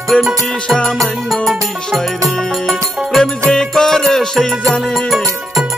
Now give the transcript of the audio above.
প্রেম কি সামান্য বিষয় রে, প্রেম যে করে সেই জানে।